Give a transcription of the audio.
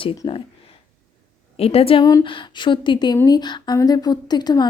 উচিত নয়। এটা যেমন সত্যি, তেমনি আমাদের প্রত্যেকটা।